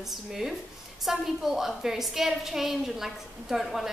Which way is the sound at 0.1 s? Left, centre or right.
Centre.